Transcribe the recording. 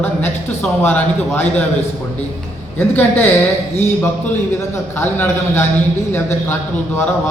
Next సోమవారానికి వాయిదా వేసుకోండి. ఎందుకంటే ఈ భక్తులు ఈ విధంగా కాలినడకను కానివ్వండి, లేకపోతే ట్రాక్టర్ల ద్వారా.